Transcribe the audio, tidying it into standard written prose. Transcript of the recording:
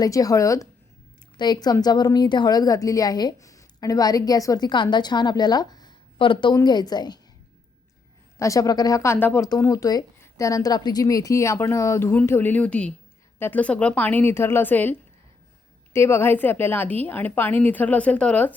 घालायची हळद, तर एक चमचाभर मी इथे हळद घातलेली आहे आणि बारीक गॅसवरती कांदा छान आपल्याला परतवून घ्यायचा आहे. अशा प्रकारे हा कांदा परतवून होतोय. त्यानंतर आपली जी मेथी आपण धुवून ठेवलेली होती त्यातलं सगळं पाणी निथरलं असेल ते बघायचं आहे आपल्याला आधी, आणि पाणी निथरलं असेल तरच.